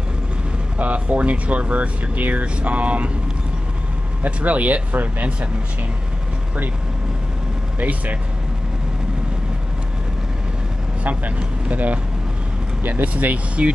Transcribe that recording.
Forward, neutral, reverse, your gears. That's really it for the inside of the machine. Pretty basic. Something. But yeah, this is a huge